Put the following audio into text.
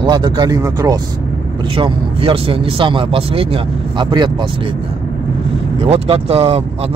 Лада Калина Кросс. Причем версия не самая последняя, а предпоследняя. И вот как-то.